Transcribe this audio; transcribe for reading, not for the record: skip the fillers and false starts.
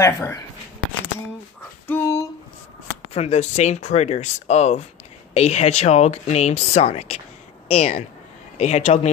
From those same creators of A Hedgehog Named Sonic and A Hedgehog Named